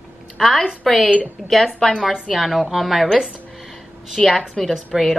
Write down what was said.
I sprayed Guess by Marciano on my wrist. She asked me to spray it.